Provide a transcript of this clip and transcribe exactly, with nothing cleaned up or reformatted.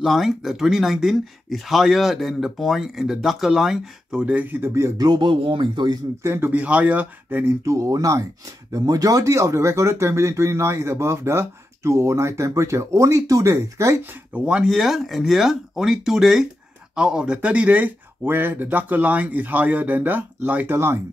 Line, the twenty nineteen, is higher than the point in the darker line, so there is to be a global warming. So it tend to be higher than in two oh nine. The majority of the recorded temperature in twenty-nine is above the two oh nine temperature. Only two days, okay? The one here and here, only two days out of the thirty days where the darker line is higher than the lighter line.